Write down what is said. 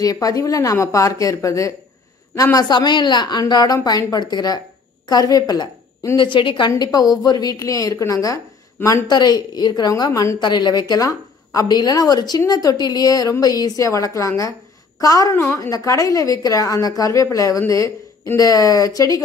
இன்றைய பதிவில் நாம் பார்க்க இருப்பது நம்ம சமையலில் அன்றாடம் பயன்படுத்துகிற கருவேப்பிலை. இந்த செடி கண்டிப்பாக ஒவ்வொரு வீட்லேயும் இருக்கணுங்க. மண் தரை இருக்கிறவங்க மண் தரையில் வைக்கலாம். அப்படி இல்லைன்னா ஒரு சின்ன தொட்டிலேயே ரொம்ப ஈஸியாக வளர்க்கலாங்க. காரணம், இந்த கடையில் விற்கிற அந்த கருவேப்பிலை வந்து இந்த செடிக்கு